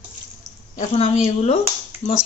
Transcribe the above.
এখন আমি এগুলো।